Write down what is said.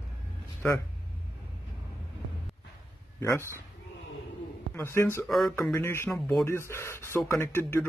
Sir. Yes. Machines are a combination of bodies so connected due to